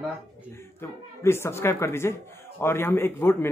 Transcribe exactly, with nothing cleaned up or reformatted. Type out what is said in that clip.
तो please subscribe कर दीजिए। और यहाँ में एक बोर्ड।